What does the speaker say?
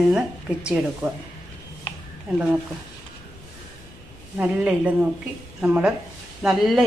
നിന്ന് പിച്ചിയെടുക്കുക. കണ്ടോ നോക്കൂ, നല്ല ഇല നോക്കി നമ്മൾ നല്ല.